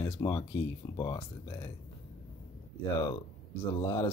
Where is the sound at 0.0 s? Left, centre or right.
Centre.